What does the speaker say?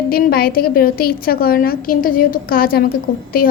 দিন বাড়ি থেকে বেরোতে ইচ্ছা করে না, কিন্তু যেহেতু কাজ আমাকে করতেই।